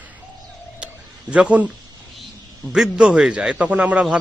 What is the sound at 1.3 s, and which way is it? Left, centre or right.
Speech, centre.